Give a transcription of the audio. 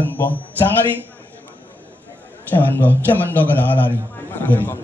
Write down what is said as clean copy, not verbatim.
Ñkpọ. Saña di. Chairman ndọ, chairman ndọ ke daha da di.